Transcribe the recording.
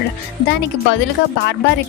దానికి బదులుగా బార్బారిక్.